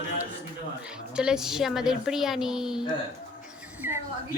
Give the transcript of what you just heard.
চলে এসছি আমাদের বিরিয়ানি।